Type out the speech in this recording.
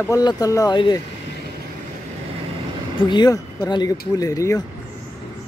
बल्ल तल्ल अहिले पुगियो, कर्णालीको पुल हेरियो।